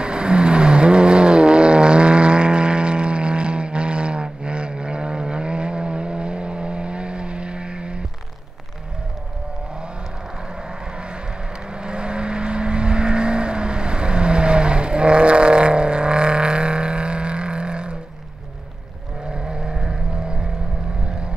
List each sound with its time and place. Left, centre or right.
0.0 s vehicle: right
11.7 s vehicle: right
19.3 s vehicle: right